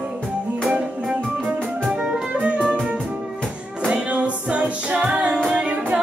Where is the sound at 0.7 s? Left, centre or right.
Centre.